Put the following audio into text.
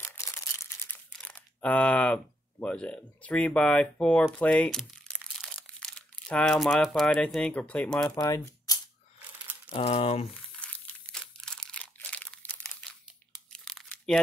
What is it? 3x4 plate tile modified, I think, or plate modified. Yeah,